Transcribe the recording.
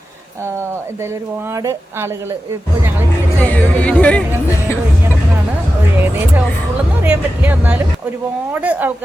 എന്തായാലും ഒരുപാട് ആളുകൾ ഇപ്പോൾ ഞങ്ങൾ കിടക്കണതാണ്. ഒരു ഏകദേശം ഹൗസ്ഫുള്ളെന്ന് പറയാൻ പറ്റില്ല, എന്നാലും ഒരുപാട് ആൾക്കാർ.